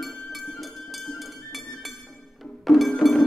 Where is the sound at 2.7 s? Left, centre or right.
Centre.